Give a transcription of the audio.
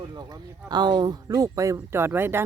เอาลูกไปจอดไว้ด้าน